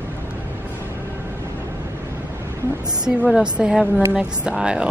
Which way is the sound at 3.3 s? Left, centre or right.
Centre.